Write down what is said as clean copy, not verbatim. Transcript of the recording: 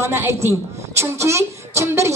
Ayting. Chunki kimdir.